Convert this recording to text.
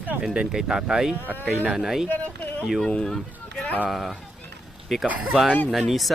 And then kay tatay at kay nanay, yung pickup van na Nissan.